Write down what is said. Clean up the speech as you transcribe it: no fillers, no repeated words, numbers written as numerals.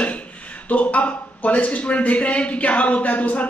तो अब कॉलेज के स्टूडेंट देख रहे हैं कि क्या हाल होता है 2 साल।